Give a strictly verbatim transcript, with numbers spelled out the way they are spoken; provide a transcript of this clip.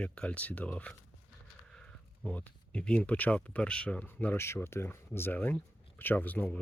Кальцій давав. От. І він почав, по-перше, нарощувати зелень, почав знову.